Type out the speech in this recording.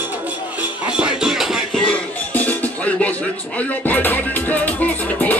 I fight we a fight. I was inspired by God in purpose. The power.